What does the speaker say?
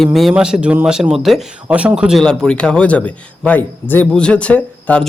মে মাসে জুন মাসের মধ্যে অসংখ্য জেলার পরীক্ষা হয়ে যাবে। ভাই, যে বুঝেছে তার।